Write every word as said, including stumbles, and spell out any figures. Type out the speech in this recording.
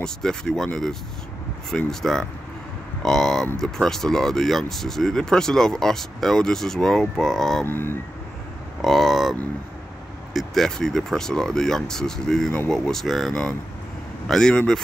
Was definitely one of the things that um, depressed a lot of the youngsters. It depressed a lot of us elders as well, but um, um, it definitely depressed a lot of the youngsters because they didn't know what was going on. And even before.